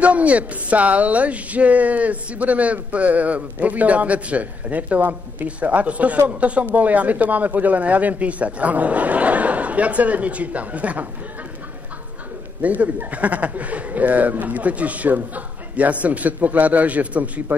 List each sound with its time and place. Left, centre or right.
0.0 s speech: right
12.6 s speech: right